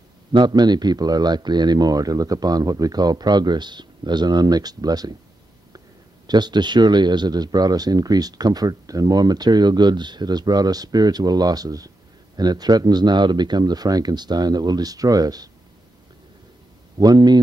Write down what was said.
Not many people are likely any more to look upon what we call progress as an unmixed blessing. Just as surely as it has brought us increased comfort and more material goods, it has brought us spiritual losses, and it threatens now to become the Frankenstein that will destroy us. One means